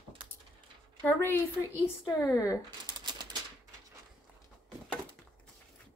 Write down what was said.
Hooray for Easter!